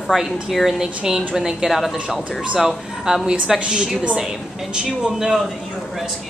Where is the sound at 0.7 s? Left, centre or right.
Centre.